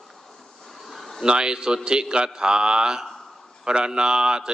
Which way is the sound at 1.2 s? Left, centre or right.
Right.